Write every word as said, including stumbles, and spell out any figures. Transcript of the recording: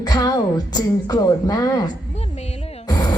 เข้าจึงโกรธมาก เหมือนเมย์เลยเหรอ